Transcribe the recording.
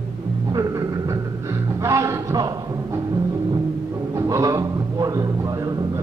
Now you're talking. Well, I'm thwarted by your.